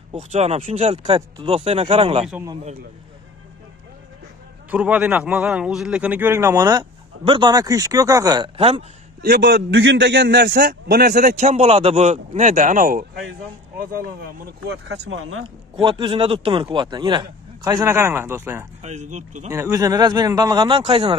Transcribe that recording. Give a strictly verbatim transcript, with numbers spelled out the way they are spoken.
Uxjonam shunchalik qaytibdi do'stlar, yana qaranglar. Ming so'mdan beriladi. Turba denak, mana qarang, uzunligini ko'ringlar mana. Bir dona qiyishq yo'q axi. Ham e bu bugun degan narsa, bu narsada kam bo'ladi bu neda ana u. Qayzam oz olingan, buni quvvat qochmadi. Quvvat o'zida tutdi buni quvvatni. Yana qayzini qaranglar do'stlar. Qayzi turibdi-da. Yana o'zini razmerini tanlagandan qayzini.